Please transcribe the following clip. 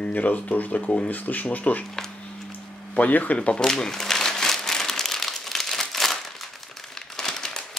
Ни разу тоже такого не слышал. Ну что ж, поехали, попробуем.